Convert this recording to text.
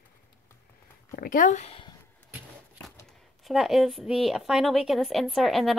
There we go. So that is the final week in this insert, and then